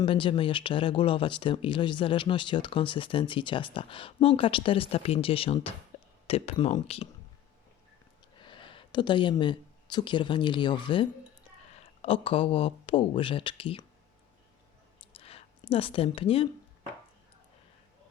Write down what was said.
Będziemy jeszcze regulować tę ilość w zależności od konsystencji ciasta. Mąka 450, typ mąki. Dodajemy cukier waniliowy, około pół łyżeczki. Następnie